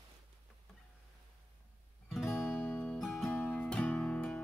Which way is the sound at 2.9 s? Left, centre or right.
Centre.